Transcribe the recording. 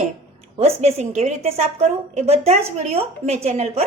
Wash basin કેવી રીતે સાફ કરવું એ બધા જ વિડીયો મેં ચેનલ પર.